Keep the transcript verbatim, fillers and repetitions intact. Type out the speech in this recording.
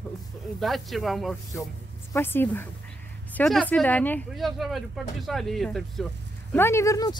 Удачи вам во всем. Спасибо. Все, до свидания. Они, я же говорю, побежали, и это все. Но они вернутся.